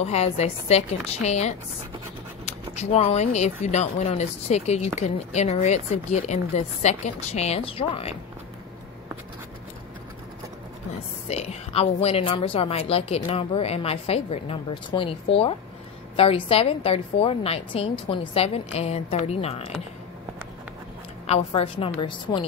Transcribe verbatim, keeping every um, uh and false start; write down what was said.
Has a second chance drawing. If you don't win on this ticket, you can enter it to get in the second chance drawing. Let's see. Our winning numbers are my lucky number and my favorite number, twenty-four, thirty-seven, thirty-four, nineteen, twenty-seven, and thirty-nine. Our first number is twenty.